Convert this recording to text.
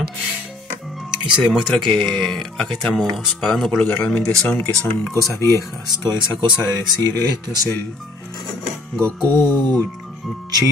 Y se demuestra que acá estamos pagando por lo que realmente son, que son cosas viejas. Toda esa cosa de decir, esto es el Goku.